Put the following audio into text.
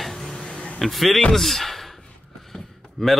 And fittings, metal.